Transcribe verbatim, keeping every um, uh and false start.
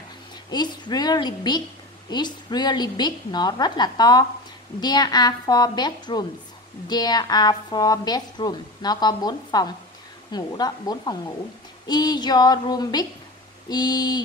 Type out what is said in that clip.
It's really big. It's really big. Nó rất là to. There are four bedrooms. There are four bedrooms. Nó có bốn phòng ngủ đó, bốn phòng ngủ. Is your room big? Is